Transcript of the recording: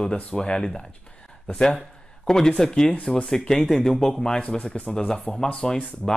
Da sua realidade, tá certo? Como eu disse aqui, se você quer entender um pouco mais sobre essa questão das afirmações,